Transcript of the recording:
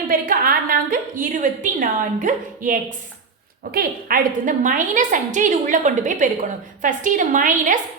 பெருக்க 6 4 24 X. Okay, அடுத்து இந்த மைனஸ் 5 இது உள்ளே கொண்டு போய் பெருக்கணும். ஃபஸ்ட்டு இது மைனஸ்.